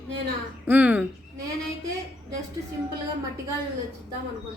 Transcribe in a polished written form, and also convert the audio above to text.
నేనా? నేనైతే just simple గా మట్టి గాజులు తెచ్చిద్దాం అనుకుంటున్నా.